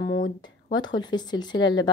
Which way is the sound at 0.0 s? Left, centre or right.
Left.